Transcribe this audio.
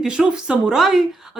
Пішов в самураї.